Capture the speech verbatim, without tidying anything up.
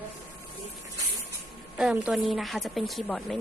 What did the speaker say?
เอิมตัวนี้นะคะจะเป็นคีย์บอร์ดไม่